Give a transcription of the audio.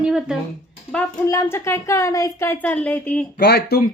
होतं. बापूंला आमचं काय कळा नाही, काय चाललंय ते. काय तुम.